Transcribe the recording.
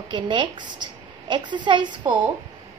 Okay, next, exercise 4.